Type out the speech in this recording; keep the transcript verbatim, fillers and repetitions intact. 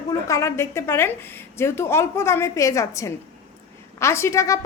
গুলো কালার দেখতে পারেন, যেহেতু অল্প দামে পেয়ে যাচ্ছেন আশি টাকা।